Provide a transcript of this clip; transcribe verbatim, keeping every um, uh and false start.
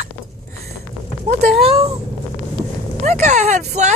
What the hell? That guy had flash.